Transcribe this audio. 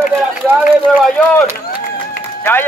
De la ciudad de Nueva York. Ya.